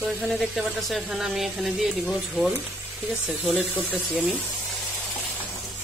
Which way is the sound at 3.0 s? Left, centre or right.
Right.